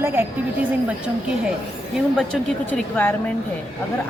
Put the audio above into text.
अलग activities in बच्चों की है, ये उन बच्चों की कुछ रिक्वायरमेंट है। अगर।